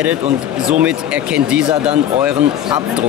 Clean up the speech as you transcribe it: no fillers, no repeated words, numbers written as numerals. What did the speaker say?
Und somit erkennt dieser dann euren Abdruck.